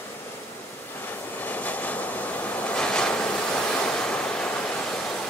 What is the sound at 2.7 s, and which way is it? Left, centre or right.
Waves, centre.